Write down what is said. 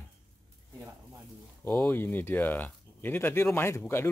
Ini Pak, rumah dulu. Oh, ini dia. Ini tadi rumahnya dibuka dulu.